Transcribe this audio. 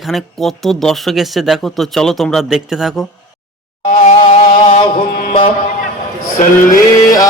এখানে কত দর্শক এসছে দেখো। তো চলো তোমরা দেখতে থাকো। اللهم صل।